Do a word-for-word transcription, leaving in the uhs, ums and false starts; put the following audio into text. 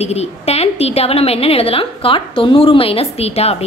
Degree. Tan தீட்டாவை நம்ம என்ன எழுதலாம்? காட் தொண்ணூறு மைனஸ் தீட்டா அப்படின்னு.